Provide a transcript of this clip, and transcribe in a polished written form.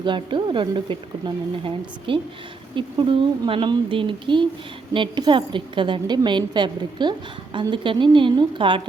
ఘాటు రెండు పెట్టుకున్నానండి హ్యాండ్స్కి. ఇప్పుడు మనం దీనికి నెట్ ఫ్యాబ్రిక్ కదండి మెయిన్ ఫ్యాబ్రిక్, అందుకని నేను కాటన్.